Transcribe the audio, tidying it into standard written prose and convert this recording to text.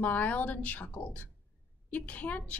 Smiled and chuckled. You can't.